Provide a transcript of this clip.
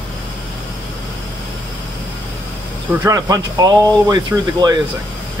So we're trying to punch all the way through the glazing.